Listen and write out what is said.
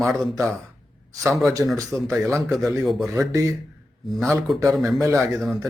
ಮಾಡಿದಂಥ ಸಾಮ್ರಾಜ್ಯ ನಡೆಸಿದಂಥ ಯಲಹಂಕದಲ್ಲಿ ಒಬ್ಬ ರೆಡ್ಡಿ 4 ಟರ್ಮ್ MLA ಆಗಿದ್ದಾನಂತೆ.